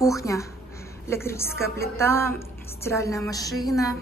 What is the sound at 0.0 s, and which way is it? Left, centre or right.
A woman's voice, centre.